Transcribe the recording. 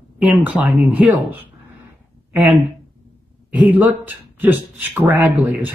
inclining hills. And he looked just scraggly. His